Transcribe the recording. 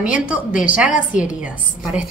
De llagas y heridas. Para